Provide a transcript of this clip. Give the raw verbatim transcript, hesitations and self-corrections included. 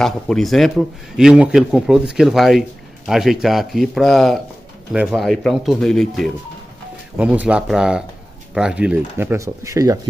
Por exemplo, e uma que ele comprou, disse que ele vai ajeitar aqui para levar aí para um torneio leiteiro. Vamos lá para as de leite, né, pessoal? Deixa eu ir aqui.